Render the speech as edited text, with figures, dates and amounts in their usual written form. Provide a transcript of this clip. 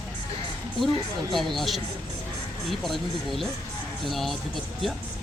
ഒരു വോട്ടവകാശം ഈ പറയുന്നത് പോലെ ജനാധിപത്യ.